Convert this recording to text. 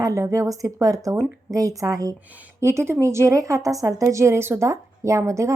आलं व्यवस्थित परतवून घ्यायचं आहे. इथे तुम्ही जिरे खात असाल तर जिरेसुद्धा यामध्ये घालू.